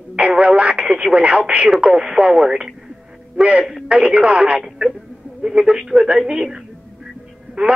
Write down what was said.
And relaxes you and helps you to go forward. Yes. Mighty God. Give me the strength I need.